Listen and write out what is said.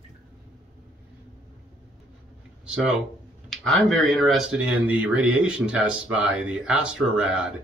So I'm very interested in the radiation tests by the AstroRad.